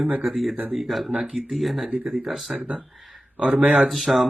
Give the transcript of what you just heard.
میں کدی ایداں دی گل نہ کیتی ہے، نہ اگے کدی کر سکدا۔ اور میں اج شام